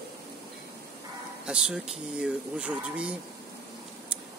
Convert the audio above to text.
À ceux qui aujourd'hui